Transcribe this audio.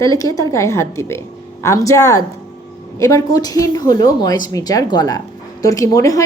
তাহলে কে তার গায়ে হাত দিবে? আমজাদ! এবার কঠিন হলো ময়েজ মির্জার গলা। তোর কি মনে হয়?